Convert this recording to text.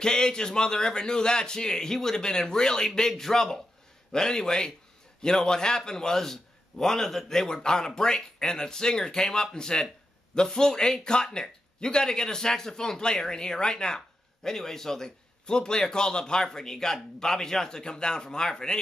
KH's mother ever knew that, he would have been in really big trouble. But anyway, you know what happened was, they were on a break, and the singer came up and said, "The flute ain't cutting it. You got to get a saxophone player in here right now." Anyway, so the flute player called up Hartford, and he got Bobby Johnson to come down from Hartford.